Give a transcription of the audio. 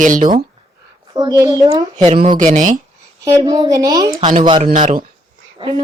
Gellu, ఫుగెల్లు, హెర్మోగెనే హెర్మోగెనే అనువారున్నారు.